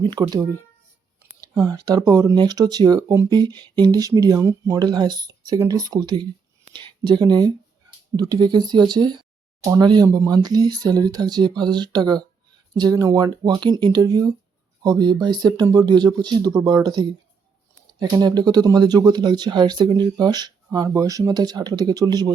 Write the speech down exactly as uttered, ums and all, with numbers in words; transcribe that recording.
করতে হবে। আর তারপর নেক্সট হচ্ছে Ampi English Medium Model Higher Secondary School থেকে, যেখানে দুটি ভ্যাকেন্সি আছে। অনারিয়াম বা মান্থলি স্যালারি থাকছে পাঁচ হাজার টাকা, যেখানে walk in interview হবে বাইশ সেপ্টেম্বর দুই হাজার পঁচিশ দুপুর বারোটা থেকে। এখানে অ্যাপ্লাই করতে তোমাদের যোগ্যতা লাগছে higher secondary pass, আর বয়সসীমা থাকছে আঠারো থেকে চল্লিশ বছর।